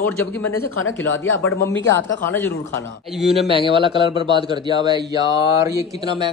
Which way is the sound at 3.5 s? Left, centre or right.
Right.